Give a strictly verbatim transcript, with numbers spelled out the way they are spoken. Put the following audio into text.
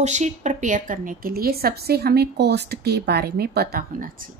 Sheet prepare करने के लिए सबसे हमें कॉस्ट के बारे में पता होना चाहिए।